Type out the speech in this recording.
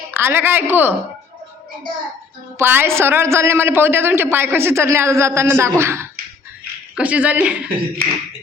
आलं का ऐकू? पाय सरळ चालले. मला पाहू द्या तुमचे पाय कसे चालले आता जाताना, दाखवा कसे चालले.